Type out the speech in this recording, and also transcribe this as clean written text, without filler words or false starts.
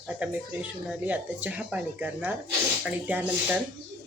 आता मी फ्रेश होऊन आली, आता चहा पाणी करणार आणि त्यानंतर.